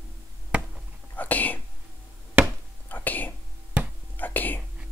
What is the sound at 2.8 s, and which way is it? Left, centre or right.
Whispering, left.